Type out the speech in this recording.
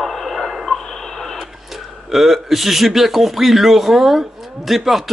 Si j'ai bien compris, Laurent, département.